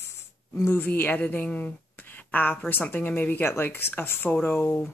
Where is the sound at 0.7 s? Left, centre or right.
Left.